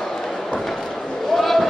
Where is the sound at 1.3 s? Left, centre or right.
Centre.